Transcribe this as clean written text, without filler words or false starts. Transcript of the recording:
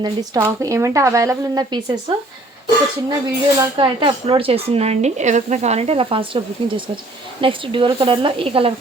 ఉందండి స్టాక్. ఏమంటే అవైలబుల్ ఉన్న పీసెస్ ఒక చిన్న వీడియో లాగా అయితే అప్లోడ్ చేస్తున్నానండి. ఎవరికైనా కావాలంటే ఇలా ఫాస్ట్గా బుకింగ్ చేసుకోవచ్చు. నెక్స్ట్ డ్యూయల్ కలర్లో ఈ కలర్.